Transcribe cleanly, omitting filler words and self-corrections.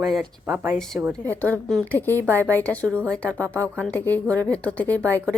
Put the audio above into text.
আর কি, পাপা এসছে বলে। ভেতর থেকেই বাই বাইটা শুরু হয়, তার পাপা ওখান থেকেই ঘরের ভেতর থেকেই বাই করে।